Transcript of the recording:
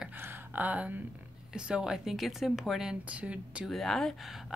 So I think it's important to do that.